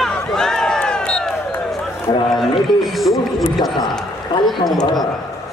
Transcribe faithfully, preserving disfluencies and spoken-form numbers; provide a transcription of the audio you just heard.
र निकै सोच उच्च छ, खाली ठाउँ भएर।